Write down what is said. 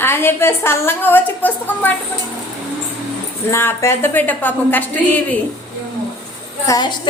అని చెప్పేసి సల్లంగా వచ్చి పుస్తకం పట్టుకుని నా పెద్ద బిడ్డ పాపం కష్టజీవి. కష్ట.